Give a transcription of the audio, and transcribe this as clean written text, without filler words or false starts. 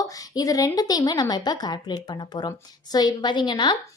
இது ரெண்டுத்தையுமே நம்ம இப்போ கால்குலேட் பண்ண போகிறோம். ஸோ இப்போ பார்த்தீங்கன்னா